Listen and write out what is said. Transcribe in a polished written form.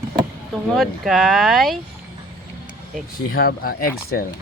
Tungod kay She have a eggshell.